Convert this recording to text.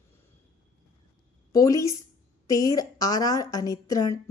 Police, 13 RR અને 3.